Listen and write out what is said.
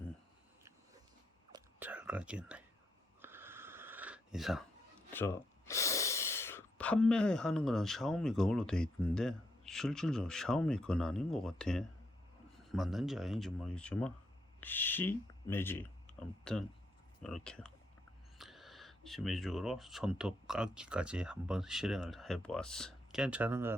잘 깎였네. 이상. 저 판매하는 거는 샤오미 그걸로 돼 있던데 실질적으로 샤오미 건 아닌 것 같아. 맞는지 아닌지 모르겠지만 시매직 아무튼 이렇게 시매직으로 손톱 깎기까지 한번 실행을 해보았어. 괜찮은 것.